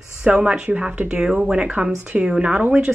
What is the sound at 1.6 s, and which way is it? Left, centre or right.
Speech, right.